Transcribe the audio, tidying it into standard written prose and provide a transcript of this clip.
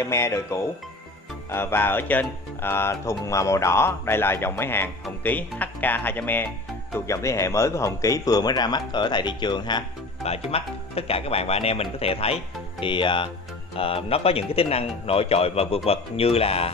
200E đời cũ. Và ở trên thùng màu đỏ đây là dòng máy hàn Hồng Ký HK200E thuộc dòng thế hệ mới của Hồng Ký vừa mới ra mắt ở tại thị trường ha. Và trước mắt tất cả các bạn và anh em mình có thể thấy thì nó có những cái tính năng nổi trội và vượt bậc như là.